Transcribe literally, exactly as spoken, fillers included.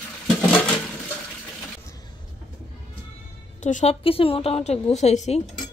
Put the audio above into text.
তো সব কিছু মোটামুটি গুছাইছি।